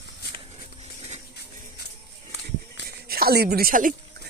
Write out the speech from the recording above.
শালি বুড়ি শালি।